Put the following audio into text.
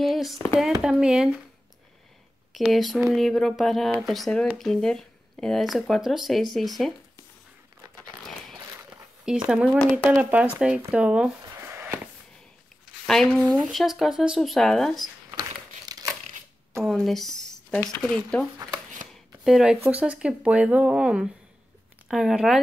Este también, que es un libro para tercero de kinder, edades de 4 a 6 dice. Y está muy bonita la pasta y todo. Hay muchas cosas usadas donde está escrito, pero hay cosas que puedo agarrar.